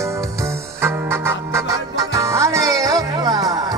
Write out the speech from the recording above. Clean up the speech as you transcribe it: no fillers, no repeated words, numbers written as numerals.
Ale, hopla.